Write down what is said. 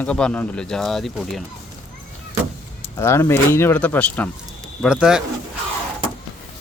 എന്നൊക്കെ പറഞ്ഞിട്ടുണ്ടല്ലോ, ജാതി പൊടിയാണ്. അതാണ് മെയിൻ ഇവിടുത്തെ പ്രശ്നം. ഇവിടുത്തെ.